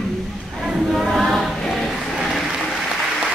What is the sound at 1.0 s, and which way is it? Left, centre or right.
Music, centre.